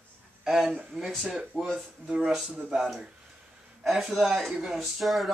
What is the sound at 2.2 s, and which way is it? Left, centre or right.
Speech, centre.